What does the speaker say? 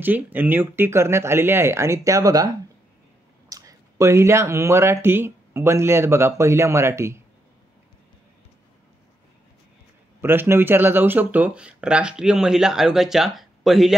नियुक्ती करण्यात आलेली आहे आणि त्या बघा पहिल्या मराठी बनल्या आहेत. बघा पहिल्या मराठी. प्रश्न विचारला जाऊ शकतो, राष्ट्रीय महिला आयोगाच्या पहिल्या